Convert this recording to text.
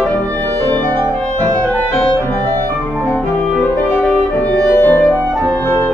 (no speech)